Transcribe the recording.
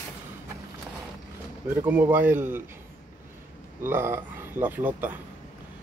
Mire cómo va la flota.